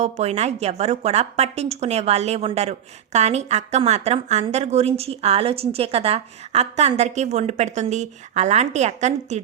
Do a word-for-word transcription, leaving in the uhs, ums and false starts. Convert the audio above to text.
పోయినా ఎవరు కూడా పట్టించుకునే వాళ్ళే ఉండరు. కానీ అక్క మాత్రం అందరి గురించి ఆలోచించే కదా అక్క అందరికీ వండి పెడుతుంది. అలాంటి అక్కని.